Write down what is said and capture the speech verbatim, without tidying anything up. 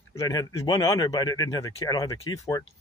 I didn't have, there's one on there, but I didn't have the key. I don't have the key for it.